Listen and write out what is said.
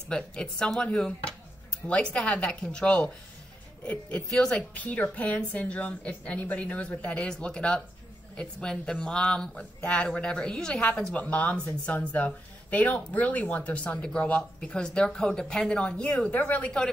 But it's someone who likes to have that control. It feels like Peter Pan syndrome. If anybody knows what that is, look it up. It's when the mom or dad or whatever, it usually happens with moms and sons though. They don't really want their son to grow up because they're codependent on you. They're really codependent.